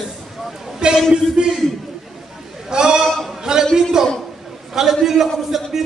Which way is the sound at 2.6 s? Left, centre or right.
Centre.